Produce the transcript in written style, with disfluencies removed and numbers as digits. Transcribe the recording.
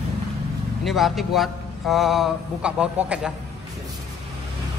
Ini berarti buat buka baut pocket ya.